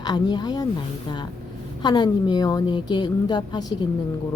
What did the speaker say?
아니하였나이다. 하나님이여, 내게 응답하시겠는고로.